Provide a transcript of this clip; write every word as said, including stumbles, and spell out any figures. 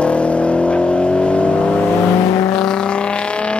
(no speech)